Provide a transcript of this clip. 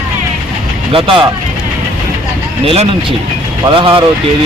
గత నెల నుంచి 16వ తేదీ.